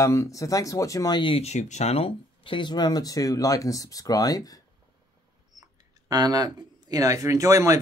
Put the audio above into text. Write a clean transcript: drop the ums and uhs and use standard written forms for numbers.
So thanks for watching my YouTube channel. Please remember to like and subscribe. And you know, if you're enjoying my